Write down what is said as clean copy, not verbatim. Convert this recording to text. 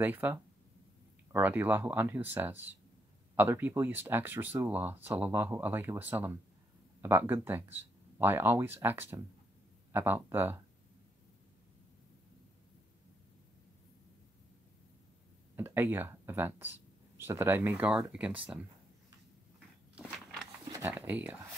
Hudhayfa radiallahu anhu says, other people used to ask Rasulullah sallallahu alaihi wasallam about good things, while I always asked him about the and Ayya events, so that I may guard against them. At Ayya.